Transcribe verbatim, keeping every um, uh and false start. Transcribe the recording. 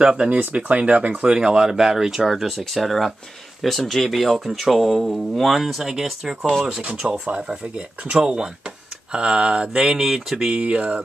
Stuff that needs to be cleaned up, including a lot of battery chargers, et cetera. There's some J B L Control ones, I guess they're called, or is it Control five? I forget. Control one. Uh, they need to be uh,